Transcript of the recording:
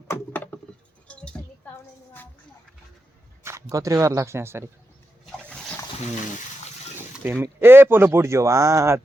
कतरी वार लागसे सारी। ते मी ए पोलो बुड जो वा।